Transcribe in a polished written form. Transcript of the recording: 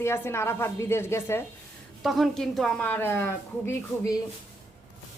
ইয়াসিন আরাফাত বিদেশ গেছে, তখন কিন্তু আমার খুবই খুবই।